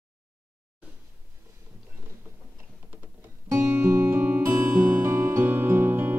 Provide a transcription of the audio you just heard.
(no speech)